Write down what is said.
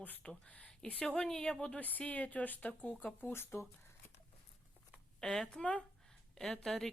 Капусту. І сьогодні я буду сіяти ось таку капусту Етма. Это.